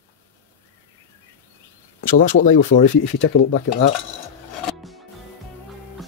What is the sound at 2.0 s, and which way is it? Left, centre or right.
Speech, centre.